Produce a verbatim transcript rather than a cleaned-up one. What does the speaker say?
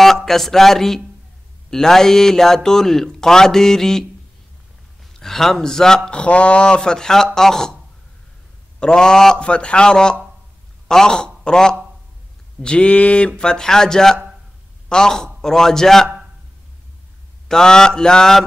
Kasra ri, Lailatul Qadri. Hamza kha fatha akh, ra fatha ra, akh ra, jim fatha ja, akhraja, ta lam.